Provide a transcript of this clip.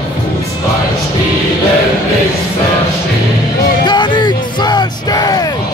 Fußball spielen nicht verstehen. Gar nichts verstehen!